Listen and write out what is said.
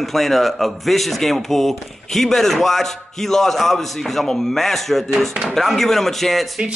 Playing a vicious game of pool. He bet his watch. He lost, obviously, because I'm a master at this. But I'm giving him a chance.